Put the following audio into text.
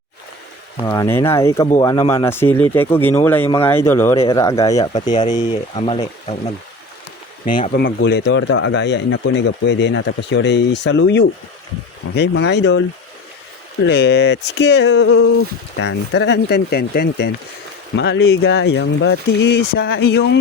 O, anay na, ikabuan naman na sili te ko ginulay, mga idol, ori era agaya, pati ari amali. Menga pa maggulay to, ori ta agaya, ina ko nega pwede na, tapos yori saluyo. Okay, mga idol. Let's go! Tan, taran, ten, ten, ten, ten. Maligayang bati sa iyong